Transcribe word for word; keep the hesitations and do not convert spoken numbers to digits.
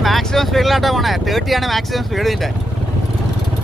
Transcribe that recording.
Maximum സ്പീഡിലാട്ടോ പോണേ, തേർട്ടിയാണ് maximum സ്പീഡിന്റെ.